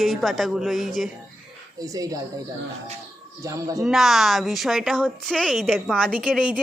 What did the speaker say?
এই পাতাগুলো, এই যে। এই ডালটা, হ্যাঁ, জাম গাছ। না, বিষয়টা হচ্ছে এই দেখ, বাঁ দিকের এই যে।